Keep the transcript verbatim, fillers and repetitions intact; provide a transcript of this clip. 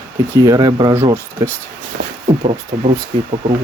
Такі ребра жорсткості. Ну, просто бруски по кругу.